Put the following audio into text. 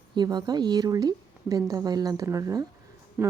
ಇವಾಗ ಈರುಳ್ಳಿ ಬೆಂದವ ಇಲ್ಲ ಅಂತ ನೋಡೋಣ.